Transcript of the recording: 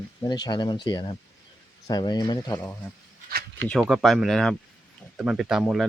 ไม่ได้ใช้แล้วมันเสียนะครับ ใส่ไว้ไม่ได้ถอดออกครับ ทีโชคก็ไปหมดแล้วนะครับ แต่มันเป็นตามหมดแล้ว